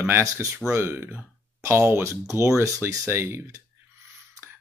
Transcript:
Damascus Road, Paul was gloriously saved.